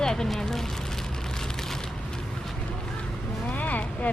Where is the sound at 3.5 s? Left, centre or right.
Left.